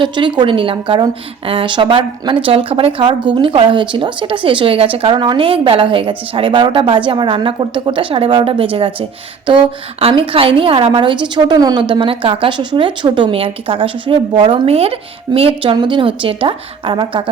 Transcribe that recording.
চচ্চড়ি করে নিলাম, কারণ সবার মানে জলখাবারে খাওয়ার ঘুগনি করা হয়েছিল, সেটা শেষ হয়ে গেছে, কারণ অনেক বেলা হয়ে গেছে, 12:30 বাজে। আমার রান্না করতে করতে 12:30 বেজে গেছে। তো আমি খাইনি। আর আমার ওই যে ছোটো ননদ, মানে কাকা শ্বশুরের ছোটো মেয়ে আর কি, কাকা শ্বশুরের বড় মেয়ের মেয়ের জন্মদিন হচ্ছে এটা। আর আমার কাকা